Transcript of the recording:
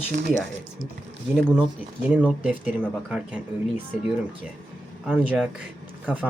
Açıldı ya, evet. Yeni not defterime bakarken öyle hissediyorum ki. Ancak kafam.